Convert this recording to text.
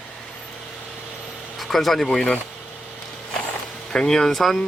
북한산이 보이는 백련산